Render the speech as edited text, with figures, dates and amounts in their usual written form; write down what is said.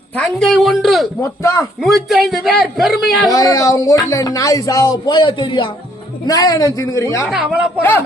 தங்கை ஒன்று, மொத்தம் 105 பேர் பெருமையாக. அவங்க வீட்டுல நாய் சாவ போயா தெரியும். நாயா நினைச்சுக்கிறீங்க? அவ்வளவு.